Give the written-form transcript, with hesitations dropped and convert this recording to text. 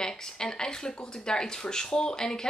En eigenlijk kocht ik daar iets voor school. En ik heb